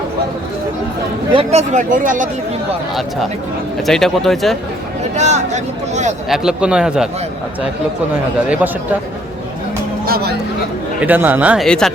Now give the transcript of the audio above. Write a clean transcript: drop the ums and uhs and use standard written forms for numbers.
দেখতাছি ভাই, গরু আল্লাহ দিলে কিনবো। আচ্ছা আচ্ছা, এটা কত হয়েছে? এটা 1,09,000। 1,09,000। আচ্ছা, 1,09,000। এই পাশেরটা? না ভাই। এটা না, না, এই চারটা।